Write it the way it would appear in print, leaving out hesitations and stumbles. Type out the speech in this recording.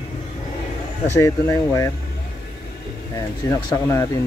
Kasi ito na yung wire. Ayan, sinaksak natin.